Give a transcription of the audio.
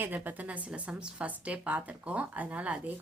இதை பற்றின சில சம்ஸ் ஃபஸ்ட்டே பார்த்துருக்கோம். அதனால் அதே.